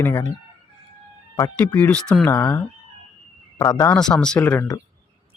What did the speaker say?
కానీ పట్టి పీడిస్తున్న ప్రధాన సమస్యలు రెండు.